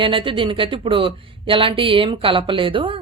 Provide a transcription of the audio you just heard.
నేనైతే దీనికైతే ఇప్పుడు ఎలాంటి ఏం కలపలేదు.